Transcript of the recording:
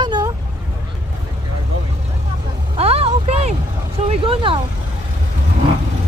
Ano? Ah, okay. So we go now.